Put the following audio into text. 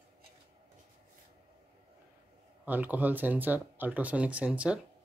Alcohol sensor, ultrasonic sensor.